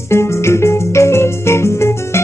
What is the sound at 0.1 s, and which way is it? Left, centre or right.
Music, left.